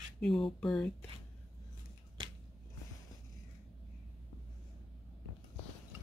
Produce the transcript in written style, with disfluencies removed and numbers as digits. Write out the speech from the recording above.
We will birth.